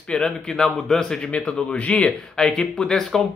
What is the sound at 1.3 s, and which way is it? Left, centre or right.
Speech, left.